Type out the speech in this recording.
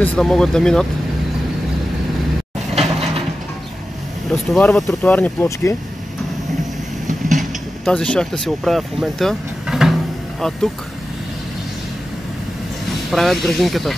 За да могат да минат. Разтоварват тротоарни плочки. Тази шахта се оправя в момента, а тук правят градинката.